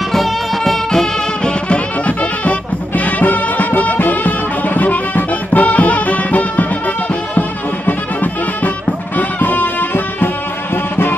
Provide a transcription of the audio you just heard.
(no speech)